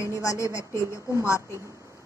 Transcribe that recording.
रहने वाले बैक्टीरिया को मारते हैं।